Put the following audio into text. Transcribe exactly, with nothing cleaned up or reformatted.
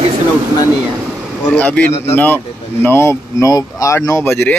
किसी ने उठना नहीं है। और अभी नौ नौ नौ आठ नौ बज रहे।